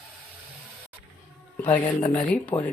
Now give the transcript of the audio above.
பாருங்கள், இந்த மாதிரி போட்டு.